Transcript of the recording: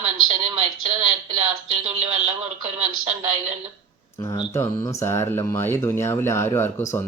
മനുഷ്യന് മരിച്ച നേരത്തെ ലാസ്റ്റ് ഒരു തുള്ളി വെള്ളം കൊടുക്കാൻ ഒരു മനുഷ്യൻ ഉണ്ടായില്ലല്ലോ. അതൊന്നും സാരല്ലമ്മ. ഈ ദുനിയാവിൽ ആരും ആർക്കും സ്വന്തം.